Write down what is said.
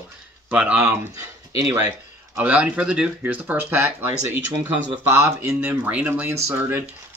But anyway, without any further ado, here's the first pack. Like I said, each one comes with 5 in them, randomly inserted.